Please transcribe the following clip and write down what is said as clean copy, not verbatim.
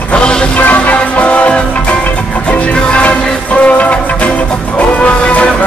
Over the ground and water, kitchen around before, over the river.